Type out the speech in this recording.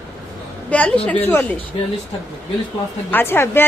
42 না 44? 42 থাকবে, 42 প্লাস থাকবে। আচ্ছা।